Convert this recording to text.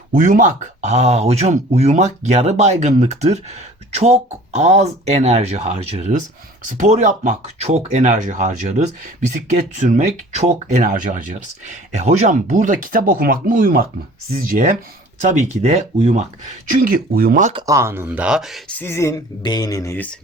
Uyumak. Aa hocam, uyumak yarı baygınlıktır. Çok az enerji harcarız. Spor yapmak çok enerji harcarız. Bisiklet sürmek çok enerji harcarız. Hocam burada kitap okumak mı uyumak mı? Sizce? Tabii ki de uyumak. Çünkü uyumak anında sizin beyniniz,